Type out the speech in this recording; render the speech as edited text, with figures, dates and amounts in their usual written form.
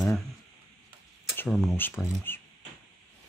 There. Terminal springs.